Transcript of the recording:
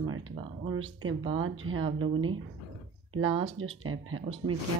मरतबा। और उसके बाद जो है आप लोगों ने लास्ट जो स्टेप है उसमें क्या।